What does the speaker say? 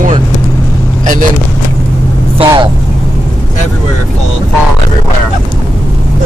Corn. And then fall. Everywhere, fall. Fall everywhere.